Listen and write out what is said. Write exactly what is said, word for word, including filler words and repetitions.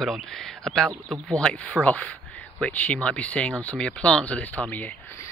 Put on about the white froth which you might be seeing on some of your plants at this time of year.